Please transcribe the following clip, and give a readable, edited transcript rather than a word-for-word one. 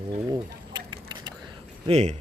นี่